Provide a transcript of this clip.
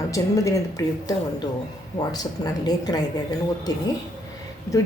ಜನ್ಮದಿನದ ಪ್ರಯುಕ್ತ ಒಂದು ವಾಟ್ಸಪ್ನ ಲೇಖನ ಇದೆ, ಅದನ್ನು ಓದ್ತೀನಿ. ಇದು.